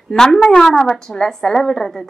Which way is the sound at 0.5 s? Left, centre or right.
Centre.